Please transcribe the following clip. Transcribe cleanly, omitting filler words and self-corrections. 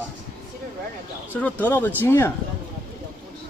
所以说得到的经验。